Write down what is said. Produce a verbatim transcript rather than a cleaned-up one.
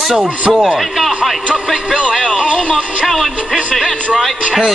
So bored. Take a hike to Big Bill Hill, home of challenge pissing. That's right. Hey.